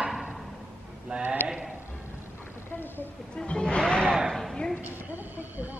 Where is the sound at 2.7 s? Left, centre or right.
Left.